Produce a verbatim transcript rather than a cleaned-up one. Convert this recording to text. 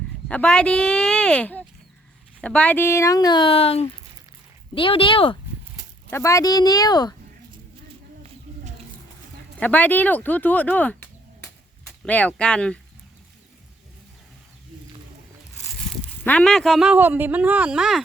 สบายดี สบายดีน้องหนึ่ง ดิวดิว สบายดีนิว สบายดีลูกทุทุดู แล้วกัน มามาเข้ามาห่มพี่มันฮ้อนมา